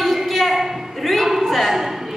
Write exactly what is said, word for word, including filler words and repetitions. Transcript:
Ikke ruinte.